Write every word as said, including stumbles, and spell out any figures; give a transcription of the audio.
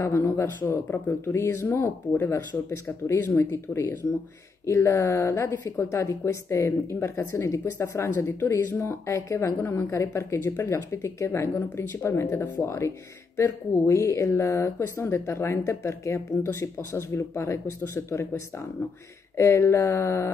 Verso proprio il turismo oppure verso il pescaturismo e ittiturismo. Il, la difficoltà di queste imbarcazioni, di questa frangia di turismo, è che vengono a mancare i parcheggi per gli ospiti che vengono principalmente da fuori, per cui il, questo è un deterrente perché appunto si possa sviluppare questo settore quest'anno. Il,